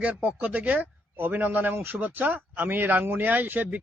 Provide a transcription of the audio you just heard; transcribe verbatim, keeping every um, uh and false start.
পক্ষ থেকে অভিনন্দন এবং শুভেচ্ছা। আমি রাঙ্গুনিয়ায় এসে।